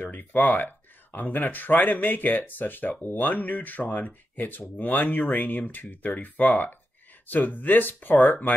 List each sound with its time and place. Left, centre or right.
0.1 s speech: left